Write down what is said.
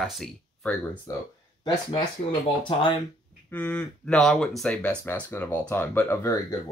Classy fragrance, though. Best masculine of all time? No, I wouldn't say best masculine of all time, but a very good one.